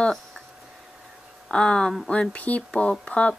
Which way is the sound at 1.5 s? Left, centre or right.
Centre.